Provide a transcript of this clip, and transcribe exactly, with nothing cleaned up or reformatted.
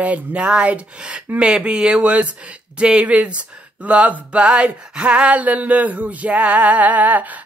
At night. Maybe it was David's love bite. Hallelujah.